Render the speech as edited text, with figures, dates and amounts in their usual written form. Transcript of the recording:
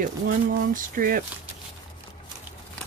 Get one long strip.